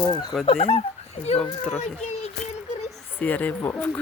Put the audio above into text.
Вовк один і вовк другий. Сірий вовк.